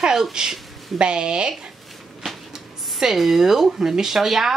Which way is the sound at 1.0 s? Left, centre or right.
Right.